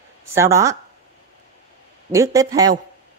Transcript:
Sau đó bước tiếp theo.